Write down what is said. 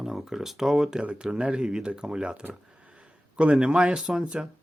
Використовувати електроенергію від акумулятора. Коли немає сонця,